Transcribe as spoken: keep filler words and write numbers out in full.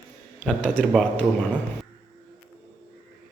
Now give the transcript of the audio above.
Attached ബാത്റൂമാണ്.